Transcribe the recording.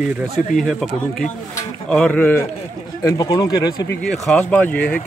Recipe है पकौड़ों की, और इन पकौड़ों की रेसिपी की एक ख़ास बात यह है।